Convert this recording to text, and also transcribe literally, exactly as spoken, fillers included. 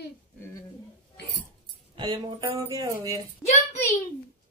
हम्म। अरे मोटा हो गया हो ये। जंपिंग।